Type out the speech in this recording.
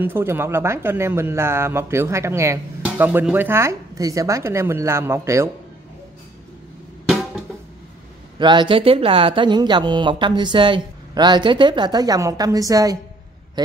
Fuji 1 là bán cho anh em mình là 1.200.000. Còn bình quay Thái thì sẽ bán cho anh em mình là 1 triệu. Rồi kế tiếp là tới những dòng 100cc. Rồi kế tiếp là tới dòng 100cc. Thì